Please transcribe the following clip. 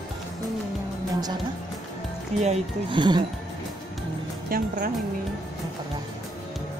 Ini yang sana? Iya, itu juga. Yang perah ini. Yang perah.